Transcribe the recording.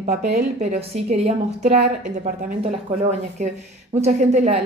Papel, pero sí quería mostrar el departamento de Las Colonias, que mucha gente la